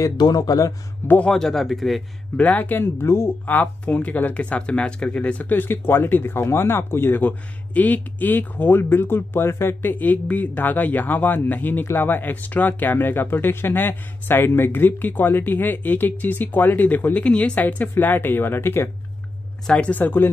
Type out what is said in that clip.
दोनों कलर बहुत ज़्यादा बिक रहे हैं। Black and blue आप फ़ोन के कलर के हिसाब से मैच करके ले सकते हो। इसकी क्वालिटी दिखाऊंगा ना आपको, ये देखो एक एक होल बिल्कुल परफेक्ट है, एक भी धागा यहाँ वहाँ नहीं निकला हुआ। एक्स्ट्रा कैमरे का प्रोटेक्शन है, साइड में ग्रिप की क्वालिटी है, एक एक चीज़ की क्वालिटी देखो। लेकिन ये साइड से फ्लैट है ये वाला, ठीक है, साइड से सर्कुलर।